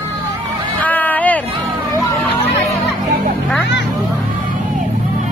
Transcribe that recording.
Air. Hah?